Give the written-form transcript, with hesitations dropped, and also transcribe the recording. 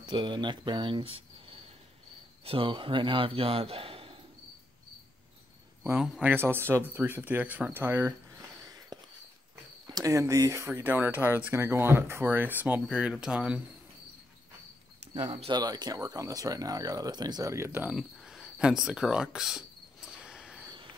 The neck bearings. So right now I've got, well, I guess I'll still have the 350X front tire and the free donor tire that's going to go on it for a small period of time. I'm sad I can't work on this right now. I got other things I got to get done. Hence the Crocs.